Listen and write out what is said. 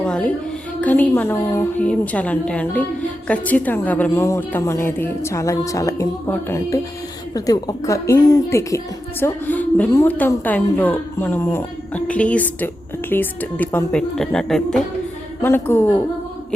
కానీ మనం ఏం చేయాలంటే అండి, ఖచ్చితంగా బ్రహ్మముహూర్తం అనేది చాలా చాలా ఇంపార్టెంట్ ప్రతి ఒక్క ఇంటికి. సో బ్రహ్మముహూర్తం టైంలో మనము అట్లీస్ట్ దీపం పెట్టినట్టయితే మనకు.